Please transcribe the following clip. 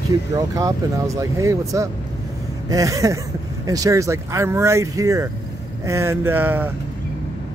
Cute girl cop, and I was like, hey, what's up? And Sherry's like, I'm right here. And